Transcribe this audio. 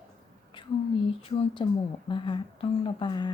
ช่วงนี้ช่วงจมูกนะคะ ต้องระบา